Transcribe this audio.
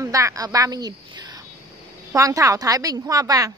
130.000. Hoàng thảo Thái Bình hoa vàng.